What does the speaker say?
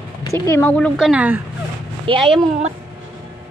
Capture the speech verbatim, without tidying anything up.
Sige, mahulog ka na. Eh, ayaw mong.